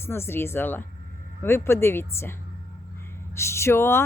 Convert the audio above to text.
Зрізала. Ви подивіться, що